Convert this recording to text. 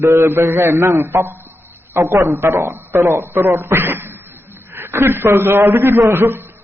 เดินไปแค่นั่งปั๊บ เอาก้นตลอดตลอดตลอด ขึ้นมาคานขึ้นมา